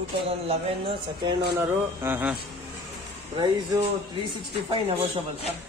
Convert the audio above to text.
2011, second owner. ಹಾಂ ಹಾಂ Price 365, negotiable sir.